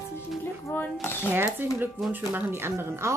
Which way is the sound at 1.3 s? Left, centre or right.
Right.